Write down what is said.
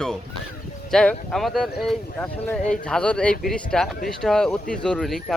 যাই হোক, আমাদের এই আসলে এই ঝাঁঝর এই ব্রিজটা অতি জরুরি।